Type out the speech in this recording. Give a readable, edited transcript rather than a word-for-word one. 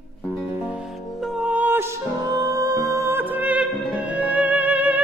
Lasciatemi.